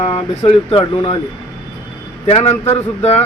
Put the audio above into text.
भेसळयुक्त आढळून आली. त्यानंतरसुद्धा.